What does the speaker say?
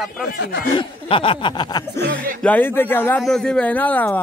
La próxima. Ya viste que hablar no sirve de nada, va.